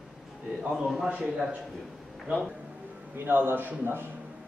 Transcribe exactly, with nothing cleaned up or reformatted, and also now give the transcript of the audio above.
E, anormal şeyler çıkıyor. Binalar şunlar.